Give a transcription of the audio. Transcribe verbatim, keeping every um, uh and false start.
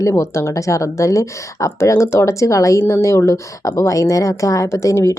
മൊത്തം കേട്ടോ. ഛർദ്ദൽ അപ്പോഴങ്ങ് തുടച്ച് കളയുന്നതേ ഉള്ളൂ. അപ്പോൾ വൈകുന്നേരമൊക്കെ ആയപ്പോഴത്തേന് വീട്ടിൽ.